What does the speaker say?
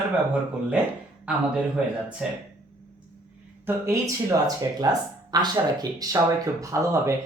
ব্যবহার করলে আমাদের হয়ে যাচ্ছে। তো এই ছিল আজকের ক্লাস। আশা রাখি সবাই খুব ভালোভাবে।